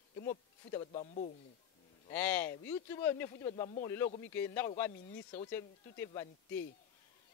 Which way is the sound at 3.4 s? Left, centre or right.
Centre.